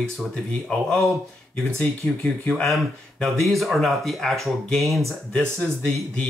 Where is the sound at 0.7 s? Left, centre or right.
Centre.